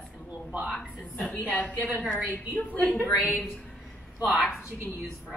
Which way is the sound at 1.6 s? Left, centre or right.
Left.